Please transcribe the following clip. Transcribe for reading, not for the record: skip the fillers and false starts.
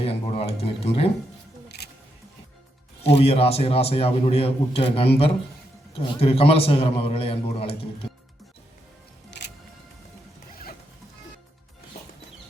அன்போடு அழைத்து நிற்கின்றேன். ஓவியர் ராசையாவினுடைய உற்ற நண்பர் திரு கமலசேகரம் அவர்களை அன்போடு அழைத்து நிற்கின்றேன்.